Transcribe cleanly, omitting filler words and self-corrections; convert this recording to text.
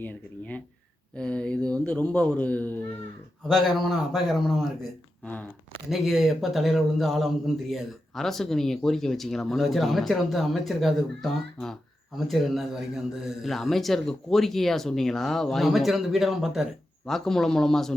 இருக்கிறீங்க. இது வந்து ரொம்ப ஒரு அபகரமானமாக இருக்குது. என்னைக்கு எப்போ தலையில் விழுந்து ஆள் அமுக்குன்னு தெரியாது. அரசுக்கு நீங்கள் கோரிக்கை வச்சிங்களா? மனு கொடுத்தீங்களா? அமைச்சர் வந்து அமைச்சருக்கு அது விட்டோம். அமைச்சர் என்ன இது வரைக்கும் வந்து இல்லை, அமைச்சருக்கு கோரிக்கையாக சொன்னீங்களா? அமைச்சர் வந்து வீடெல்லாம் பார்த்தாரு. வாக்குமூலம் மூலமாக.